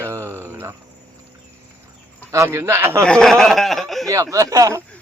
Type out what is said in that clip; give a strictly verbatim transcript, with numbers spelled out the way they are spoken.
อเนาะ เอากินนะ เงียบเลย